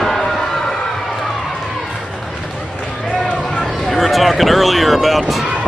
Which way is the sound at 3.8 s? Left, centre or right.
Centre.